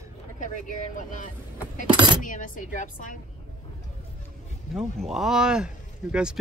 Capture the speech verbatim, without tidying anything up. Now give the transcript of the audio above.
Recovery gear and whatnot. Have you seen the M S A drop slide? No, why? You guys.